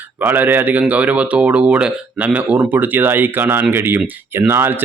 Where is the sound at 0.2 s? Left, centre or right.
Right.